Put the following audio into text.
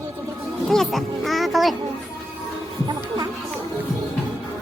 등이었어. 아, 거울. 너무 큰가?